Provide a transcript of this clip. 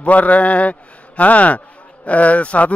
बढ़ रहे हैं। हाँ, साधु।